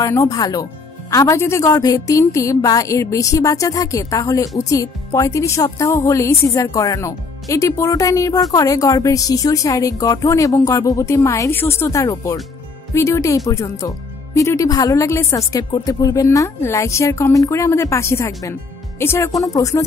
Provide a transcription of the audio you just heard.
করানো ভালো। আবার যদি গর্ভে 3টি বা এর বেশি বাচ্চা থাকে তাহলে উচিত 35 সপ্তাহ হলেই সিজার করানো। এটি পুরোটাই নির্ভর করে গর্ভের শিশুর শারীরিক গঠন এবং গর্ভবতী মায়ের সুস্থতার উপর। ভিডিওটি এই পর্যন্ত। ভিডিওটি ভালো লাগলে সাবস্ক্রাইব করতে ভুলবেন না, like, share, comment করে আমাদের পাশে থাকবেন। এছাড়া কোনো প্রশ্ন